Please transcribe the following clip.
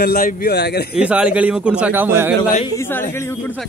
Life भी होया करे। इस वाली गली में कौन सा काम होया करे भाई, इस वाली गली में कौन सा।